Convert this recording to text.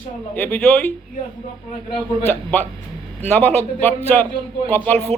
এ বিজয় নাবালক বাচ্চার কপাল।